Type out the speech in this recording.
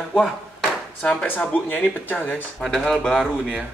Wah, sampai sabuknya ini pecah guys. Padahal baru nih ya.